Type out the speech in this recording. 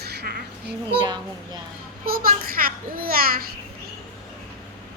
ค่ะ มีห่วงยางห่วงยาง ผู้บังคับเรือ